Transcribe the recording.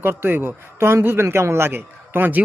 করতে হইব, তখন বুঝবেন কেমন লাগে। তখন।